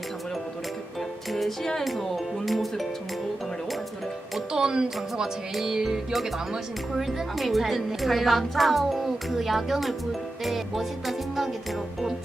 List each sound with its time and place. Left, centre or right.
1.3 s music: centre
4.5 s a woman's voice: centre
5.5 s music: centre
6.9 s a woman's voice: centre